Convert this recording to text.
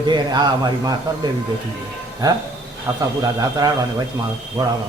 છે અને આ અમારી માં સરદેવી બેઠી છે. હે, આશાપુરા જાત્રાળ અને વચમાં ઘોડાનો.